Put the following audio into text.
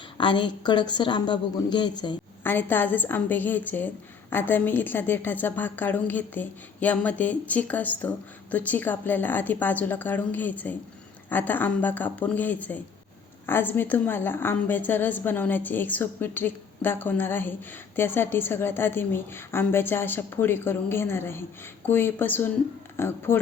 आणि कडकसर आंबा बघून घ्यायचा आहे आणि ताजेच आंबे घ्यायचे आहेत. आता मी इथला देठाचा भाग काढून घेते. यामध्ये चीक असतो, तो चीक आपल्याला आधी बाजूला काढून घ्यायचा आहे. आता आंबा कापून घ्यायचा आहे. आज मी तुम्हाला आंब्याचा रस बनवण्याची एक सोपी ट्रिक दाखवणार आहे. त्यासाठी सगळ्यात आधी मी आंब्याच्या अशा फोडी करून घेणार आहे. कुईपासून फोड.